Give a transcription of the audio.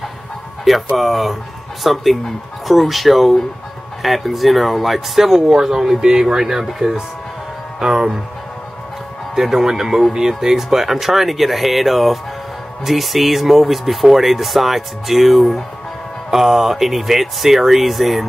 If something crucial happens, you know, like Civil War is only big right now because they're doing the movie and things, but I'm trying to get ahead of DC's movies before they decide to do an event series and